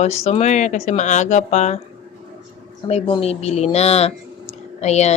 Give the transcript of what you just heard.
Customer kasi maaga pa. May bumibili na. Ayan.